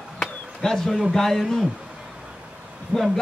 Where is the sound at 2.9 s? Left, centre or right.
Right.